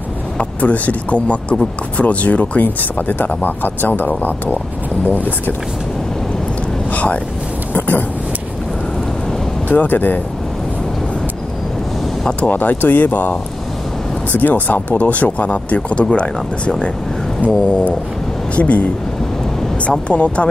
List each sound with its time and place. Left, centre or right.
0.4 s speech: left
2.6 s speech: left
6.9 s boat: left
7.7 s a sound: left
9.7 s speech: left
12.3 s speech: left
18.6 s speech: left
19.9 s speech: left